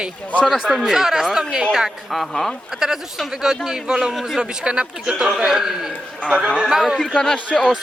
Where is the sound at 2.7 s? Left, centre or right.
Centre.